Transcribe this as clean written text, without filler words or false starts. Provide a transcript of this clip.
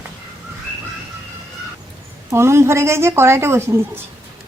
উনুন ধরে গেছে, কড়াইটা বসিয়ে দিচ্ছি।